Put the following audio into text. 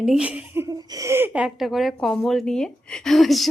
একটা করে কম্বল নিয়ে।